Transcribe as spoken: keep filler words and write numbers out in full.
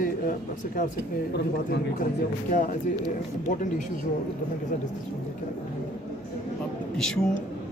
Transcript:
सरकार से अपने जो बातें करेंगे और क्या ऐसे इम्पोर्टेंट इश्यूज जो गवर्नमेंट के साथ डिस्कस होंगे, क्या? अब इशू।